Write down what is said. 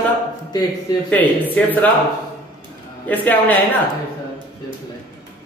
त्यही सेप्स र यसकै आउने हैन।